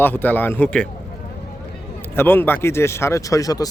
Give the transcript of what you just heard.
তাআলা আনহুকে। এবং বাকি যে 650।